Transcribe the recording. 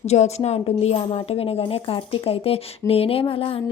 జ్యోత్స్న అంటుంది. ఆ మాట వినగానే కార్తీక్ అయితే నేనేం అలా.